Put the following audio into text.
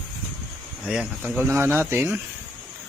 Ayan, natanggal na nga natin.